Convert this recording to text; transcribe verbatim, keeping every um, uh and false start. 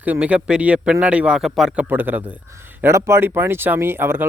மிகப்பெரிய பின்னடைவாக பார்க்கப்படுகிறது. எடப்பாடி பழனிசாமி அவர்கள்.